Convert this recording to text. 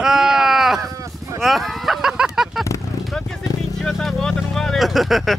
Só porque você mentiu essa volta não valeu.